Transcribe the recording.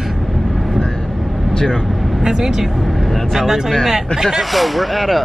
Gino. Nice to meet you. That's how we met. So we're at a